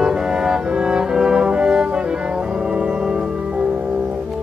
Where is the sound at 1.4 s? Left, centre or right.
Right.